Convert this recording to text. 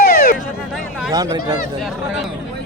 రాను, రైట్, రాను.